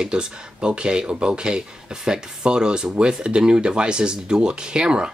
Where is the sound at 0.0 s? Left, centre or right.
Right.